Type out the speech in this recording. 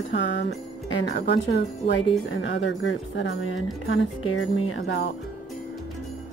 Time, and a bunch of ladies in other groups that I'm in kind of scared me about.